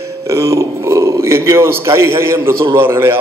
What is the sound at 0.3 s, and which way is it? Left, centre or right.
A man's voice, right.